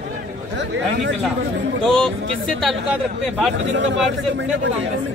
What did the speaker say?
तो किससे ताल्लुकात रखते हैं? भारतीय जनता पार्टी से रखते हैं? कांग्रेस?